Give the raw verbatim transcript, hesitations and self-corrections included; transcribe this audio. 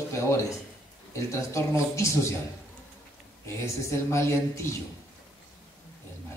Peores, el trastorno disocial. Ese es el maleantillo. El